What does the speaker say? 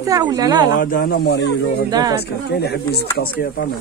تاعو ولا لا؟ لا. هذا أنا ماريلو هكذا كاسكيط، كاين اللي يحب يزيد كاسكيطه.